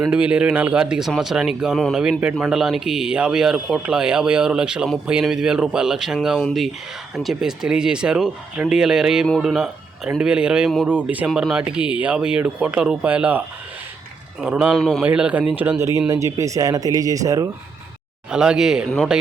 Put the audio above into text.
2024 ఆర్థిక సంవత్సరానికి గాను నవీపేట్ మండలానికి 56,56,38,000 రూపాయల లక్ష్యంగా ఉంది అని చెప్పేసి తెలియజేశారు. 2023 డిసెంబర్ నాటికి 57 కోట్ల రూపాయల రుణాలను మహిళలకు అందించడం జరిగిందని చెప్పేసి ఆయన తెలియజేశారు. అలాగే 100.